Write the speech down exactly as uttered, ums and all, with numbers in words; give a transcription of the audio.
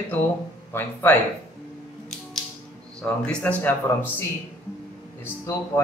two point five. So, ang distance niya from C is two point